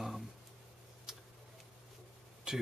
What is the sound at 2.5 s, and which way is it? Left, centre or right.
Speech, centre.